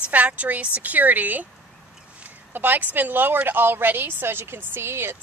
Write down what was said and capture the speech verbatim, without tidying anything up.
Factory security. The bike's been lowered already, so as you can see, it's